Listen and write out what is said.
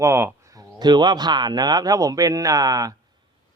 ก็ถือว่าผ่านนะครับ ถ้าผมเป็น